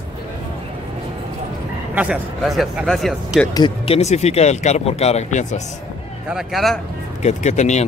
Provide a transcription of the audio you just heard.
Gracias. Gracias, gracias. ¿Qué significa el cara por cara? ¿Qué piensas? Cara a cara. ¿Qué tenían?